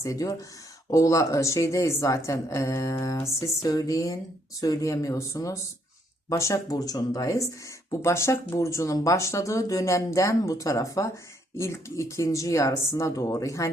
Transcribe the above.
Bahsediyor. Oğla şeydeyiz zaten. Siz söyleyin, söyleyemiyorsunuz. Başak Burcu'ndayız. Bu Başak Burcu'nun başladığı dönemden bu tarafa ilk ikinci yarısına doğru. Yani